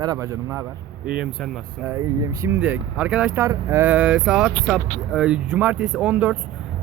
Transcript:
Merhaba canım, ne haber? İyiyim, sen nasılsın? İyiyim. Şimdi arkadaşlar saat cumartesi 14.